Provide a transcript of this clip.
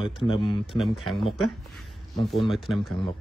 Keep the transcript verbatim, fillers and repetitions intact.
មើលធ្នឹមធ្នឹមខាងមុខណាបងប្អូនមើលធ្នឹមខាងមុខ។